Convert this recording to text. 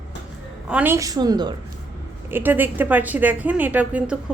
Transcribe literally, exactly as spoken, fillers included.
অনেক সুন্দর। এটা দেখতে পাচ্ছি, দেখেন, এটাও কিন্তু খুব।